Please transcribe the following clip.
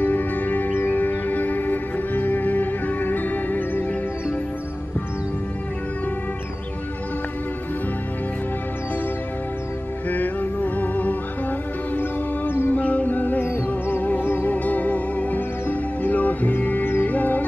He aloha no Maunaleo i lohia.